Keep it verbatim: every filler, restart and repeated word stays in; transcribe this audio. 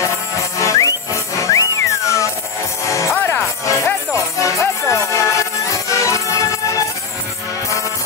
Ahora, eso, eso.